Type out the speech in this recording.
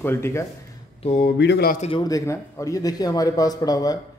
Quality का है। तो वीडियो को लास्ट तक जरूर देखना है। और ये देखिए हमारे पास पड़ा हुआ है।